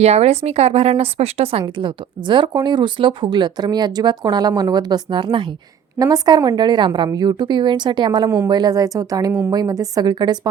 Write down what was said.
यावेळेस मी कारभाऱ्यांना स्पष्ट सांगितलं होतं, जर कोणी रुसलं फुगलं तर मी अजिबात कोणाला मनवत बसणार नाही. नमस्कार मंडळी, रामराम. यूट्यूब इव्हेंटसाठी आम्हाला मुंबईला जायचं होतं आणि मुंबईमध्ये सगळीकडेच.